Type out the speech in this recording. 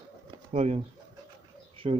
Var yani. Şöyle.